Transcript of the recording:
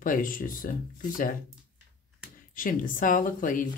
Kupa üçlüsü. Güzel. Şimdi sağlıkla ilgili.